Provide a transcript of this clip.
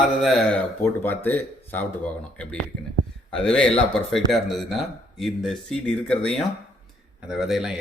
அதை போட்டு பார்த்து சாப்பிட்டு பார்க்கணும் எப்படி இருக்குன்னு. அதுவே எல்லாம் பர்ஃபெக்டாக இருந்ததுன்னா இந்த சீடு இருக்கிறதையும் அந்த விதையெல்லாம்.